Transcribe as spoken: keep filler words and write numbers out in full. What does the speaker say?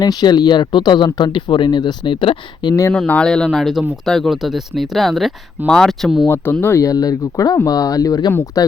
Financial year two thousand twenty four ಏನಿದೆ ಸ್ನೇಹಿತರೆ, ಇನ್ನೇನು ನಾಳೆ ಎಲ್ಲ ನಾಡಿದ್ದು ಮುಕ್ತಾಯಗೊಳ್ತದೆ ಸ್ನೇಹಿತರೆ. ಅಂದರೆ ಮಾರ್ಚ್ ಮೂವತ್ತೊಂದು ಎಲ್ಲರಿಗೂ ಕೂಡ ಮ- ಅಲ್ಲಿವರೆಗೆ ಮುಕ್ತಾಯ.